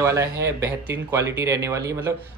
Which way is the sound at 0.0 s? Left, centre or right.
Centre.